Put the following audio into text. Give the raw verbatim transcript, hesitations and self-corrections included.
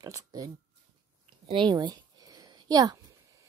That's good. And anyway, yeah.